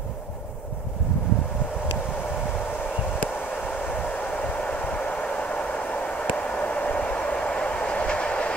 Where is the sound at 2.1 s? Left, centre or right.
Left.